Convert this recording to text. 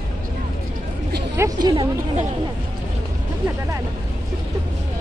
ليش جينا من هنا؟ هنا نحن دلعنا.